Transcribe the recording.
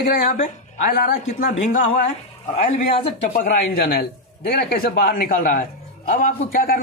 देख रहे हैं यहाँ पे ऑयल आ रहा है, कितना भींगा हुआ है और ऑयल भी यहाँ से टपक रहा है, इंजन ऑयल देख रहे हैं कैसे बाहर निकल रहा है। अब आपको क्या करना।